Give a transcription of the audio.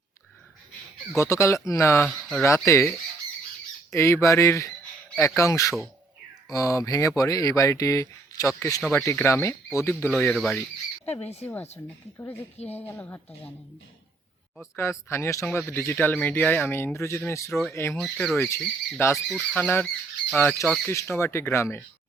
গতকাল রাতে এই বাড়ির একাংশ ভেঙে পড়ে। এই বাড়িটি চককৃষ্ণবাটি গ্রামে প্রদীপ দোলইয়ের বাড়ি। এটা বেশি বছর না, কী করে যে কী হয়ে গেল ঘরটা জানেন না। নমস্কার, স্থানীয় সংবাদ ডিজিটাল মিডিয়ায় আমি ইন্দ্রজিৎ মিশ্র এই মুহূর্তে রয়েছি দাসপুর থানার চককৃষ্ণবাটি গ্রামে।